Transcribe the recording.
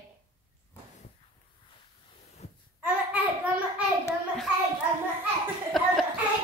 I'm an egg, I'm an egg, I'm an egg, I'm an egg, I'm an egg.